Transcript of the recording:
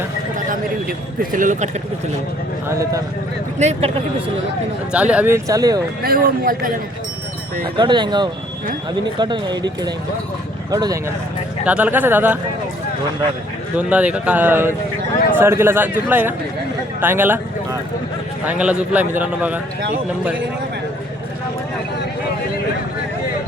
दादा, मेरी वीडियो फिर से ले लो, कट करके फिर से ले लो. हाँ, लेता ना. नहीं, कट करके फिर से ले लो. चालू, अभी चालू है वो. नहीं, वो मोबाइल पे आ जाना. कट हो जाएगा वो, अभी नहीं कट होएगा, एडिट के टाइम पे कट हो जाएगा ना. दादाला कसं आहे दादा? दोन दात. दोन दात आहे का? का सर्दीला झुपलाय का टांग्याला? टांग्याला झुपलाय मित्रांनो, बघा, एक नंबर आहे.